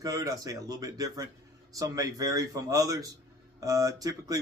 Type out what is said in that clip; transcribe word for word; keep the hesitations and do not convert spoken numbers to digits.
Code. I say a little bit different. Some may vary from others. Uh, typically,